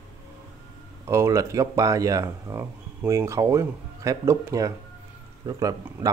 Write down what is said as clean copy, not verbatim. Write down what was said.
Ô lịch góc 3 giờ đó, nguyên khối thép đúc nha, rất là.